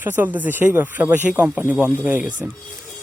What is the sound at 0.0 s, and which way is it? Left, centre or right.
Speech, right.